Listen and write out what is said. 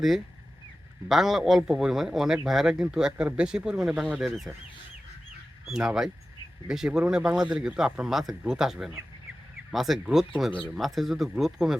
বাংলা অল্প পরিমাণে, অনেক ভাইয়েরা কিন্তু একেবারে বেশি পরিমাণে বাংলা দিয়ে দিচ্ছে। না ভাই, বেশি পরিমাণে বাংলা দিলে কিন্তু আপনার মাছের গ্রোথ আসবে না, মাছের গ্রোথ কমে যাবে। মাছের যদি গ্রোথ কমে